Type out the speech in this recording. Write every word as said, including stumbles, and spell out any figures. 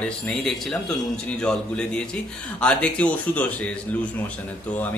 নেই দেখছিলাম, তো নুন চিনি জল গুলে দিয়েছি। আর দেখছি ওষুধও শেষ লুজ মোশনে, তো আমি।